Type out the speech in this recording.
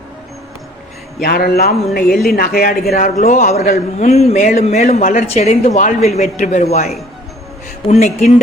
யாரெல்லாம் உன்னை எள்ளி நகையாடுகிறார்களோ அவர்கள் முன் மேலும் மேலும் வளர்ச்சியடைந்து வாழ்வில் வெற்றி பெறுவாய். உன்னை கிண்டல்.